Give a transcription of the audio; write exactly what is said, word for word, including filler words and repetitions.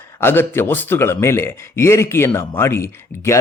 ಅಗತ್ಯ ವಸ್ತುಗಳ ಮೇಲೆ ಏರಿಕೆಯನ್ನ ಮಾಡಿ.